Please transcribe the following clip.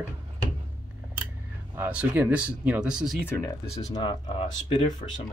So again, this is, you know, this is Ethernet. This is not SPDIF or some